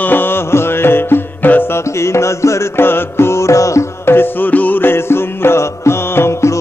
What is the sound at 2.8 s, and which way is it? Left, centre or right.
Music, left.